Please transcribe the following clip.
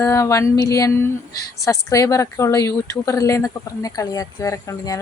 1 million സബ്സ്ക്രൈബറൊക്കെ ഉള്ള യൂട്യൂബറല്ലേ എന്നൊക്കെ പറഞ്ഞ് കളിയാക്കിയവരൊക്കെ ഉണ്ട്. ഞാൻ.